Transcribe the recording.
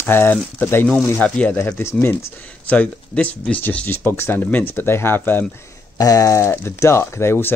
But they normally have, yeah, they have this mince. So this is just bog standard mince, but they have the duck. They also